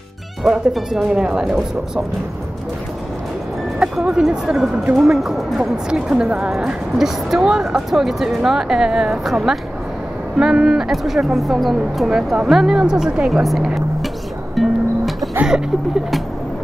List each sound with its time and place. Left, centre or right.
0.4 s speech: centre
3.8 s a woman's voice: centre
14.5 s music: centre
15.4 s a woman's voice: centre